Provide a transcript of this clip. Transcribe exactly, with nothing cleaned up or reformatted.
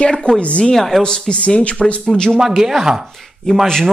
Qualquer coisinha é o suficiente para explodir uma guerra. Imaginou?